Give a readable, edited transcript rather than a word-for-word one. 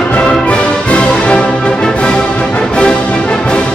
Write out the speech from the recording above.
(no speech)